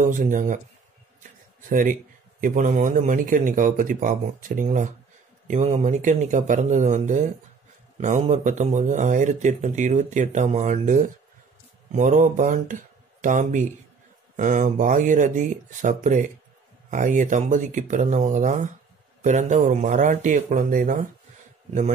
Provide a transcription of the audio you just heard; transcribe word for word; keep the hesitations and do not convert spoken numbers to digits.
செஞ்சாங்க. சரி, இப்போ நம்ம வந்து மணிகர்ணிகாவை பற்றி பார்ப்போம், சரிங்களா? இவங்க மணிகர்ணிகா பிறந்தது வந்து நவம்பர் பத்தொம்போது ஆயிரத்தி எட்நூற்றி இருபத்தி எட்டாம் ஆண்டு மொரோபாண்ட் தாம்பி பாகிரதி சப்ரே ஆகிய தம்பதிக்கு பிறந்தவங்க தான் பிறந்த ஒரு மராட்டிய குழந்தை தான் இந்த.